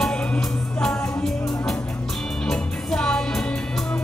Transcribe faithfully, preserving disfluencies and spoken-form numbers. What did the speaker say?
He's dying, dying.